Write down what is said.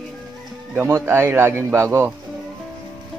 Gamot ay laging bago.